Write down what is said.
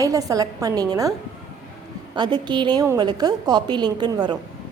ஃபைலை செலக்ட் பண்ணிங்கன்னா அது கீழேயும் உங்களுக்கு காப்பி லிங்க்குன்னு வரும்.